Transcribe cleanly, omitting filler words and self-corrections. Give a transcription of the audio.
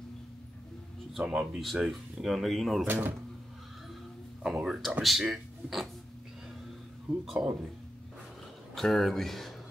She talking about be safe. You know, nigga, you know the fam. I'm over here talking shit. Who called me? Currently,